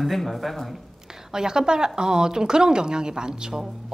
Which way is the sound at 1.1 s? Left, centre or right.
Centre.